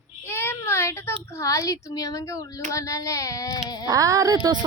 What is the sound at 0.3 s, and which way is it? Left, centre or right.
A child's voice, left.